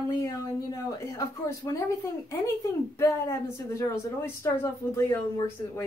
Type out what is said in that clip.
Leo, and you know, of course, when anything bad happens to the Turtles, it always starts off with Leo and works its way